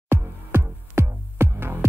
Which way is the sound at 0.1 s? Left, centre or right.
Right.